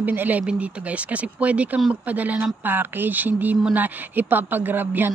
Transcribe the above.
7-Eleven dito guys kasi pwede kang magpadala ng package, hindi mo na ipapagrab yan.